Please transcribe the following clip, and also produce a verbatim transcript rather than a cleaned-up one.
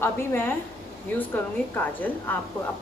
अभी मैं यूज़ करूँगी काजल। आप।